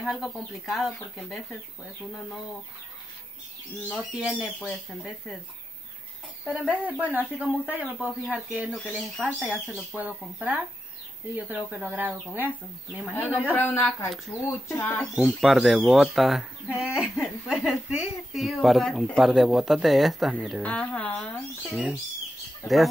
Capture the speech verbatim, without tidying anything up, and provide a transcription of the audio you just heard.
Es algo complicado porque en veces pues uno no, no tiene pues en veces, pero en veces, bueno, así como usted, yo me puedo fijar qué es lo que le hace falta, ya se lo puedo comprar y yo creo que lo agrado con eso, me imagino yo. He comprado una cachucha. Un par de botas. Eh, pues sí, sí, un Un par, par un par de botas de estas, mire. Ajá. Sí. Mire. De